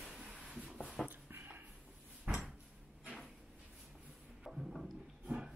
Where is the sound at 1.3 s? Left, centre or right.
Right.